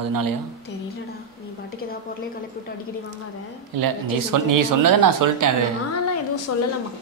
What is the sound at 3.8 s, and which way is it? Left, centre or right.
Speech, right.